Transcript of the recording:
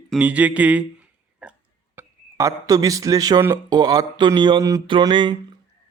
নিজেকে আত্মবিশ্লেষণ ও আত্মনিয়ন্ত্রণে।